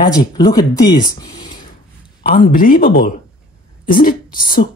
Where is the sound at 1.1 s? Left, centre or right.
Centre.